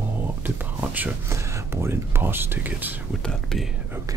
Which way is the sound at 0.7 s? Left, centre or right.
Centre.